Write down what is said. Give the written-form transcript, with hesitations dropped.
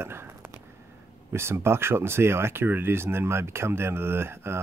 With some buckshot and see how accurate it is, and then maybe come down to the